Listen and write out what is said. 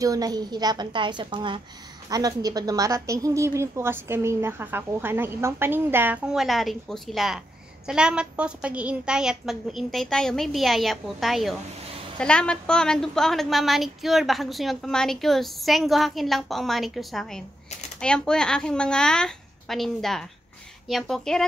Nahihirapan tayo sa ano, hindi pa dumarating. Hindi rin po kasi kami nakakakuha ng ibang paninda kung wala rin po sila. Salamat po sa pag-iintay at mag-intay tayo. May biyaya po tayo. Salamat po. Nandun po ako nagmamanicure. Baka gusto niyo magpa-manicure. Sengo hakin lang po ang manicure sa akin. Ayan po yung aking mga paninda. Ayan po, kera.